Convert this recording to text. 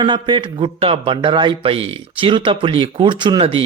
పేట్ గుట్ట బండరాయిపై చిరుతపులి కూర్చున్నది.